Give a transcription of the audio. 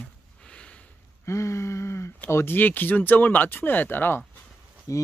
어디에 기준점을 맞추느냐에 따라 이